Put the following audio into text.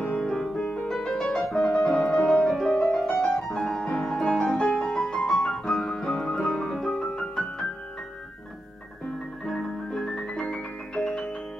(no speech)